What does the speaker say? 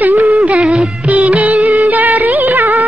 വസന്തത്തിനെന്തറിയാം.